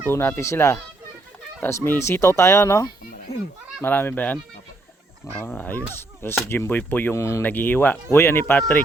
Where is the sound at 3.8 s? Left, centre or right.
Left.